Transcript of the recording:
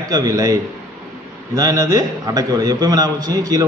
அடக்க விலை. இதான் என்னது? அடக்க விலை. எப்பவுமே நான் வச்சுங்க, கீழே.